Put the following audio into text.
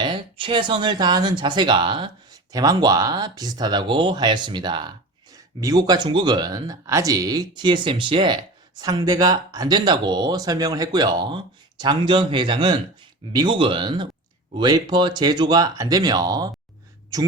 최선을 다하는 자세가 대만과 비슷하다고 하였습니다. 미국과 중국은 아직 TSMC에 상대가 안 된다고 설명을 했고요. 장 전 회장은 미국은 웨이퍼 제조가 안 되며